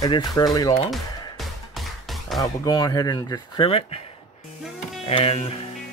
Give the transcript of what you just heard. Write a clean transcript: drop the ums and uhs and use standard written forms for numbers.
It is fairly long. We'll go ahead and just trim it and